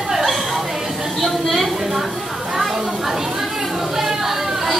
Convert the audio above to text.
귀엽네.